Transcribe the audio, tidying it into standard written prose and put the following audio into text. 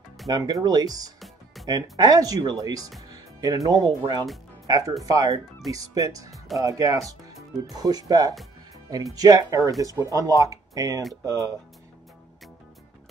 Now I'm going to release, and as you release, in a normal round, after it fired, the spent gas would push back and eject, or this would unlock and